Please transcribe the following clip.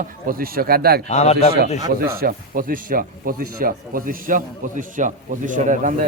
2500 কার ডাক? 2500, 2500, 2500, 2500, 2500, 2500, 2500 টাকা।